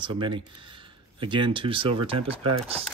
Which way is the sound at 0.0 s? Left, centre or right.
Centre.